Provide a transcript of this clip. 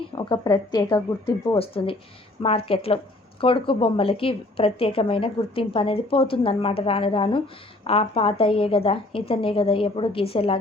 ఒక ప్రత్యేక గుర్తింపు వస్తుంది మార్కెట్లో. కొడుకు బొమ్మలకి ప్రత్యేకమైన గుర్తింపు అనేది పోతుందన్నమాట రాను రాను. ఆ పాతయే కదా, ఇతనే కదా ఎప్పుడు గీసేలా.